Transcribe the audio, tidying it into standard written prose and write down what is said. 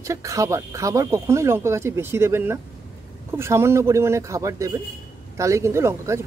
হচ্ছে খাবার। খাবার কখনোই লঙ্কা গাছে বেশি দেবেন না, খুব সামান্য পরিমাণে খাবার দেবেন, তাহলেই কিন্তু লঙ্কা গাছ।